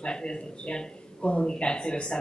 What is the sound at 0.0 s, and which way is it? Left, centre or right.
A man's voice, left.